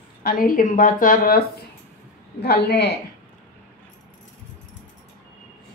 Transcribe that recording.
आणि लिंबाचा रस घालणे.